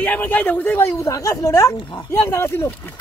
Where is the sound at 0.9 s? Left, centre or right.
Left.